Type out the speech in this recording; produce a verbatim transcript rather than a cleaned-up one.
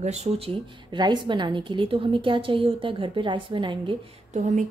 अगर सोचें राइस बनाने के लिए तो हमें क्या चाहिए होता है, घर पे राइस बनाएंगे तो हमें।